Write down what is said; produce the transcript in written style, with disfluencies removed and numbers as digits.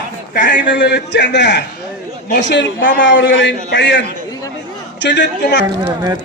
காயநல்லூரை சேர்ந்த மசூர் மாமா அவர்களின் பையன் சுஜித் குமார்.